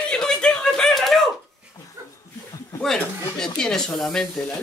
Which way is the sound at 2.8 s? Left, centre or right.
Centre.